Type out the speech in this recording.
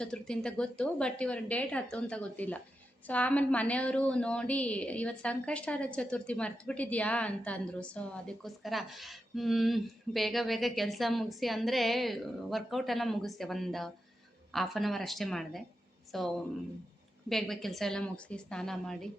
ಚತುರ್ಥಿ ಅಂತ ಗೊತ್ತು, ಬಟ್ ಇವತ್ತು ಡೇಟ್ 10 ಅಂತ ಗೊತ್ತಿಲ್ಲ. ಸೊ ಆಮೇಲೆ ಮನೆಯವರು ನೋಡಿ, ಇವತ್ತು ಸಂಕಷ್ಟಹರ ಚತುರ್ಥಿ ಮರ್ತುಬಿಟ್ಟಿದ್ಯಾ ಅಂತ ಅಂದರು. ಸೊ ಅದಕ್ಕೋಸ್ಕರ ಬೇಗ ಬೇಗ ಕೆಲಸ ಮುಗಿಸಿ, ಅಂದರೆ ವರ್ಕೌಟೆಲ್ಲ ಮುಗಿಸ್ದೆ, ಒಂದು half an hour ಅಷ್ಟೇ ಮಾಡಿದೆ. ಸೊ ಬೇಗ ಬೇಗ ಕೆಲಸ ಎಲ್ಲ ಮುಗಿಸಿ ಸ್ನಾನ ಮಾಡಿ.